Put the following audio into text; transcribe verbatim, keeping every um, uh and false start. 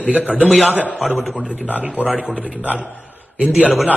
மிக கடுமையாக பாடுபட்டுக் கொண்டிருக்கின்றார்கள், போராடி கொண்டிருக்கின்றார்கள். இந்திய அளவில்.